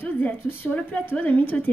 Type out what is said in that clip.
Toutes et à tous sur le plateau de Mytho.